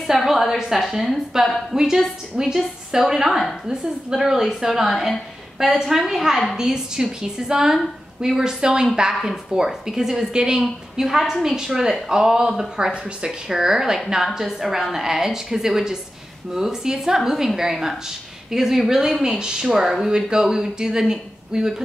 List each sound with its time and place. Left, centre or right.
0.0 s a woman's voice: centre